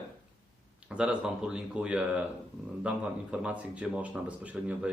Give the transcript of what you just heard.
Zaraz Wam podlinkuję, dam Wam informację, gdzie można bezpośrednio wejść.